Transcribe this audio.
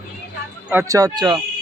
আচ্ছা আচ্ছা।